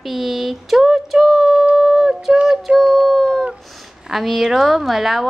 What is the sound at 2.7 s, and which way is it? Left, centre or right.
A woman's voice, centre.